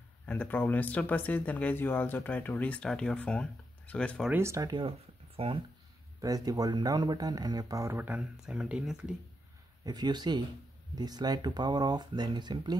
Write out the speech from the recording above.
and the problem still persists, then guys, you also try to restart your phone. So guys, for restart your phone, press the volume down button and your power button simultaneously. If you see the slide to power off, then you simply